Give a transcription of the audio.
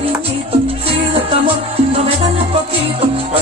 Niñito, si de tu amor no me dan un poquito.